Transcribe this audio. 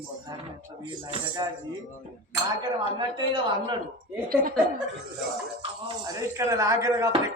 నాకడ అన్నట్టే ఇలా అన్నాడు. అరే ఇక్కడ నాకడ కాబట్టి.